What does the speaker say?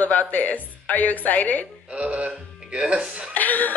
About this? Are you excited? I guess.